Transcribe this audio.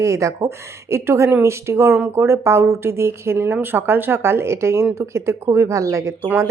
এই দেখো একটুখানি মিষ্টি গরম করে পাউরুটি দিয়ে খেয়ে নিলাম সকাল সকাল। এটা কিন্তু খেতে খুবই ভালো লাগে। তোমাদের।